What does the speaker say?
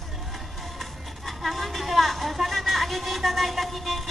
さあ、本日はお魚あげていただいた記念に。